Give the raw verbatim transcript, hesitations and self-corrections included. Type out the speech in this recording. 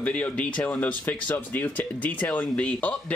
Video detailing those fix-ups, de detailing the update.